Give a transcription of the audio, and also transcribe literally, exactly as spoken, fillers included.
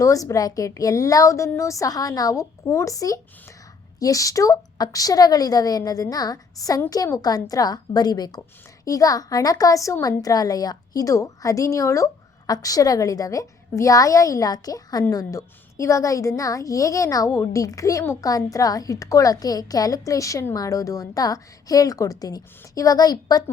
Close bracket ಎಲ್ಲವುದನ್ನು ಸಹ ನಾವು ಕೂಡಿಸಿ ಎಷ್ಟು ಅಕ್ಷರಗಳಿದ್ದಾವೆ ಅನ್ನೋದನ್ನು ಸಂಖ್ಯೆ ಮುಖಾಂತರ ಬರಿಬೇಕು. ಈಗ ಹಣಕಾಸು ಮಂತ್ರಾಲಯ, ಇದು ಹದಿನೇಳು ಅಕ್ಷರಗಳಿದ್ದಾವೆ. ವ್ಯಯ ಇಲಾಖೆ ಹನ್ನೊಂದು. ಇವಾಗ ಇದನ್ನು ಹೇಗೆ ನಾವು ಡಿಗ್ರಿ ಮುಖಾಂತರ ಇಟ್ಕೊಳ್ಳೋಕ್ಕೆ ಕ್ಯಾಲ್ಕುಲೇಷನ್ ಮಾಡೋದು ಅಂತ ಹೇಳ್ಕೊಡ್ತೀನಿ. ಇವಾಗ ಇಪ್ಪತ್ತು.